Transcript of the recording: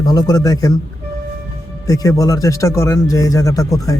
ভালো করে দেখেন, দেখে বলার চেষ্টা করেন যে এই জায়গাটা কোথায়।